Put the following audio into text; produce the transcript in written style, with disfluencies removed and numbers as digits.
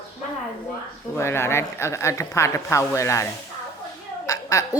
ဝဲလၢ တဖးတဖးဝဲလၢ